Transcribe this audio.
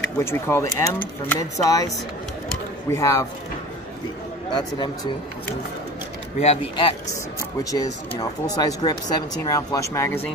Which we call the M for mid-size. We have that's an M2. We have the X, which is, you know, a full-size grip, 17 round flush magazine.